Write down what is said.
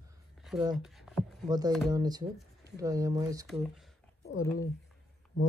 कुरा बताइरहनेछु। र यहाँ म यसको अरू।